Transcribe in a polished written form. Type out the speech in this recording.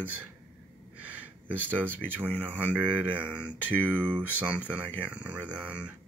This does between 100 and 2 something, I can't remember then.